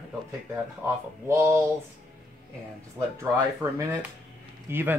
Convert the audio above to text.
It'll take that off of walls and just let it dry for a minute. Even